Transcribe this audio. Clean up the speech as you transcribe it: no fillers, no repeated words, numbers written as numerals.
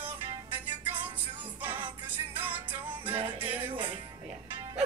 And you're gone too far, 'cause you know it don't matter anyway. Oh, yeah.